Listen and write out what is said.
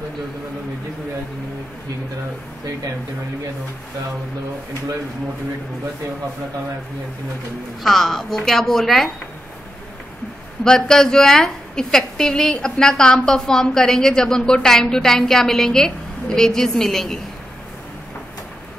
जो कि मतलब वेजेस वगैरह जिन्हें ठीक तरह सही टाइम पे मिल गया तो उसका मतलब एम्प्लॉय मोटिवेट होगा ਤੇ ਉਹ ਆਪਣਾ ਕੰਮ ਐਫੀਸ਼ੀਐਂਸੀ ਨਾਲ ਕਰੂਗਾ। हाँ, वो क्या बोल रहा है? वर्कर्स जो है इफेक्टिवली अपना काम परफॉर्म करेंगे जब उनको time to time क्या मिलेंगे? वेजेस मिलेंगे।